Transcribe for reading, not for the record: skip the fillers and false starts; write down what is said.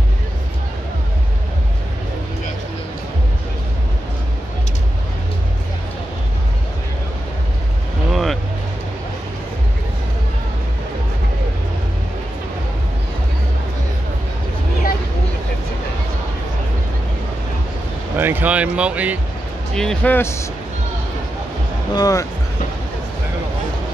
Right. Mankind Multi Universe. Alright.